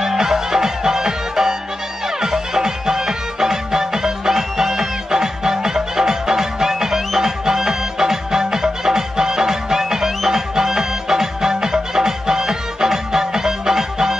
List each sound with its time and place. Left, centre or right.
0.0 s music: centre